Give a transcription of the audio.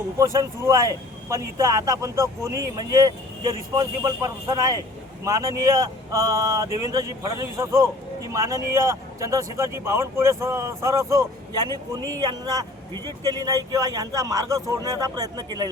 उपोषण सुरू आहे, पण इथं आतापर्यंत कोणी म्हणजे जे रिस्पॉन्सिबल पर्सन आहे, माननीय देवेंद्रजी फडणवीस असो की माननीय चंद्रशेखरजी बावनकुळे सर असो, यांनी कोणी यांना व्हिजिट केली नाही किंवा यांचा मार्ग सोडण्याचा प्रयत्न केलेला.